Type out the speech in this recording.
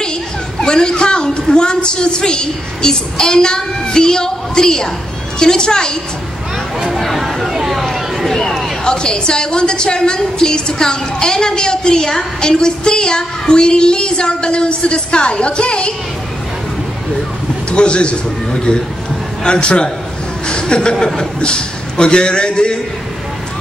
Greek, when we count 1, 2, 3, is 1, 2, 3. Can we try it? Okay, so I want the chairman, please, to count 1, 2, 3, and with 3, we release our balloons to the sky, okay? It was easy for me, okay. I'll try. Okay, ready?